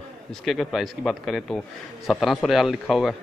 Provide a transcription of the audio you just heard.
इसके अगर प्राइस की बात करें तो 1700 रियाल लिखा हुआ है।